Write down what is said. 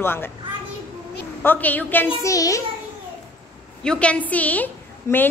Okay, you can see.